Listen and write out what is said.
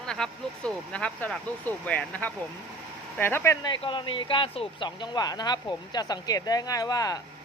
นะครับ ลูกสูบนะครับ สลักลูกสูบแหวนนะครับผมแต่ถ้าเป็นในกรณีก้านสูบ 2 จังหวะนะครับ ผมจะสังเกตได้ง่ายว่า